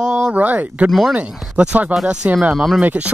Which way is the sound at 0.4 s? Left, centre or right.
Right.